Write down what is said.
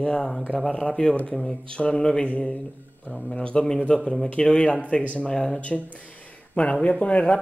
Voy a grabar rápido porque son las 9 y, bueno, menos 2 minutos, pero me quiero ir antes de que se me haga de noche. Bueno, voy a poner rápido.